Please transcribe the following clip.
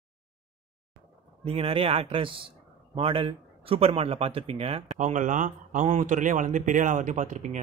நீங்கள் நிறைய actress, model, super மாடலை பார்த்துருப்பீங்க. அவங்கெல்லாம் அவங்கவுங்க துறையிலே வளர்ந்து பெரிய ஆளாக வந்து பார்த்துருப்பீங்க.